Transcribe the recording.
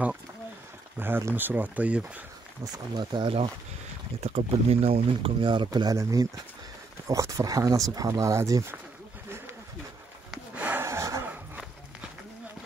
بهذا المشروع الطيب. نسأل الله تعالى يتقبل منا ومنكم يا رب العالمين. أخت فرحانة سبحان الله العظيم.